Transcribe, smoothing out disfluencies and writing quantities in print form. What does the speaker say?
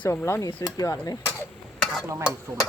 ส้มเลานี่สุดยอดเลย ผักหน่อไม้ส้ม